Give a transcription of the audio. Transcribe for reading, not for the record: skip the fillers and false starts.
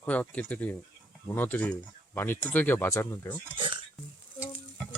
타코야끼들이 문어들이 많이 두들겨 맞았는데요.